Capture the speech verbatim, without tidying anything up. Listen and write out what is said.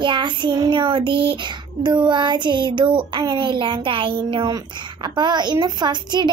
യാസിൻ ഓതി ദുആ ചെയ്തു, അങ്ങനെയെല്ലാം കഴിഞ്ഞു. അപ്പോൾ ഇന്ന് ഫസ്റ്റ്.